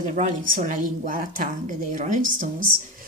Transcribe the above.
The Rolling Stone, la lingua, la tongue dei Rolling Stones.